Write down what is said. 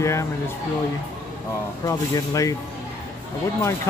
p.m. and it's really probably getting late. I wouldn't mind.